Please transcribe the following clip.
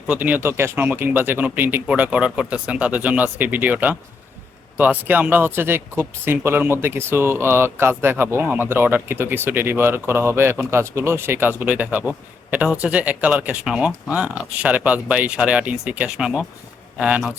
প্রতিনিয়ত cash memo কিংবা যে কোনো printing product order করতেছেন, তাদের জন্য আজকের ভিডিওটা। তো আজকে আমরা হচ্ছে যে খুব সিম্পলের মধ্যে কিছু কাজ দেখাবো। আমাদের অর্ডারকৃত কিছু ডেলিভার করা হবে এখন কাজগুলো, সেই কাজগুলোই দেখাবো। এটা হচ্ছে যে এক colour cash memo, হ্যাঁ, 5.5 by 8.5 inch cash memo. And হচ্ছে।